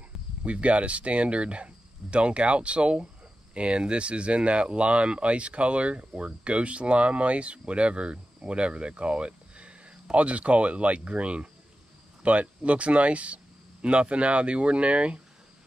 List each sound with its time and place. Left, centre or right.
0.4 s speech: right